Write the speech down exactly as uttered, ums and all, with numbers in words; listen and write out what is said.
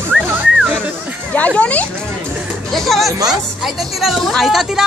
¿Ya, Johnny? ¿Ya acabaste? Ahí te tirado uno. Ahí está tirado.